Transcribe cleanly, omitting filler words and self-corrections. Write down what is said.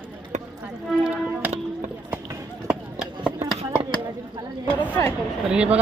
तर हे बघा.